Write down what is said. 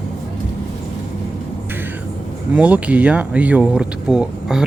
Молокія йогурт по